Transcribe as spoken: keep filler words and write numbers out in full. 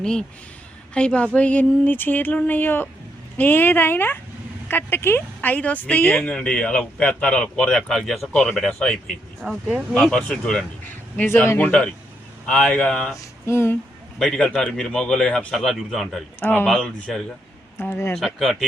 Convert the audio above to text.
అయ్యి బాబాయ్, ఎన్ని చీరలు ఉన్నాయో. ఏదైనా కట్టకి ఐదు వస్తాయి. మీకేందండి, అలా ఉప్పేస్తారు, అలా కూర కాకు చేస్తారు, కూర పెట్టేస్తారు, అయిపోయింది. ఓకే. మా పరిస్థితి చూడండి. నిజమే. అనుకుంటారు హాయిగా ఉమ్, బయటికి వెళ్తారు మీరు, మగవాళ్ళు హ్యాపీ సరదా తిరుగుతూ ఉంటారు. మా బాధలు చూశారుగా. అదే అదే. చక్కగా.